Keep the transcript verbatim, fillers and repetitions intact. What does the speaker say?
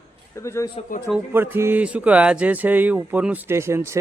તમે જોઈ શકો છો ઉપરથી, શું કહેવાય, આ જે છે એ ઉપરનું સ્ટેશન છે.